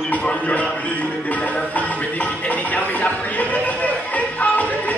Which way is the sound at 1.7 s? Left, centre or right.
Left.